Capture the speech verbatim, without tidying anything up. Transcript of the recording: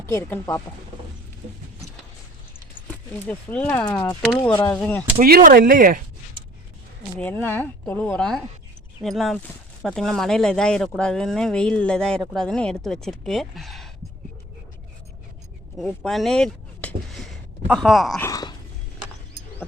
இருக்குன்னு பார்ப்போம். இது ஃபுல்லாக தொழு உரம். உயிர் உரம் இல்லையே. இது எல்லாம் தொழு உரம். எல்லாம் பார்த்திங்கன்னா மழையில் இதாகிடக்கூடாதுன்னு, வெயிலில் இதாகிடக்கூடாதுன்னு எடுத்து வச்சிருக்கு. Open it. Aha.